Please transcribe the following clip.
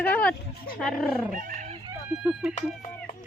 गवत. अर्र.